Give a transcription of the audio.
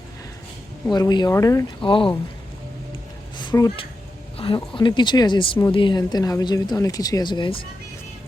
What we ordered? Oh, fruit, অনেক কিছুই আছে, স্মুদি, হ্যান ত্যান হাবি জাবি তো অনেক কিছুই আছে গাইজ।